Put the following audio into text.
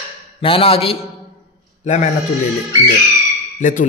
मैना आ गई, ले मैना तू ले ले ले ले तू।